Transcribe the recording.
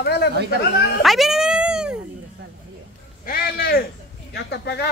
Ahí viene, viene. ¡L! Ya está pagado.